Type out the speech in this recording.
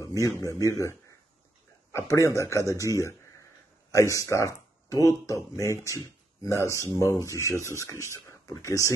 Amigo, minha amiga, aprenda a cada dia a estar totalmente nas mãos de Jesus Cristo, porque sem